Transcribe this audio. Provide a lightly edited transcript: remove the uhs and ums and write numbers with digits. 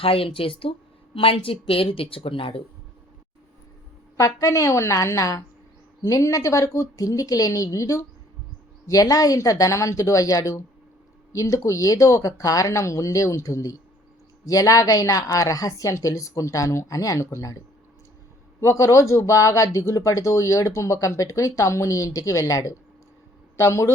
సహాయం చేస్తూ మంచి పేరు తెచ్చుకున్నాడు. పక్కనే ఉన్న అన్న, నిన్నటి వరకు తిండికి లేని వీడు ఎలా ఇంత ధనవంతుడు అయ్యాడు? ఇందుకు ఏదో ఒక కారణం ఉండే ఉంటుంది. ఎలాగైనా ఆ రహస్యం తెలుసుకుంటాను అని అనుకున్నాడు. ఒకరోజు బాగా దిగులు పడుతూ ఏడుపు ముఖం పెట్టుకుని తమ్ముని ఇంటికి వెళ్ళాడు. తమ్ముడు.